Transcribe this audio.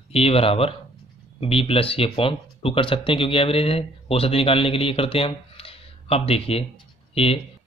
ए बराबर B plus C upon 2 कर सकते हैं, क्योंकि एवरेज है, औसत निकालने के लिए करते हैं हम। अब देखिए ए।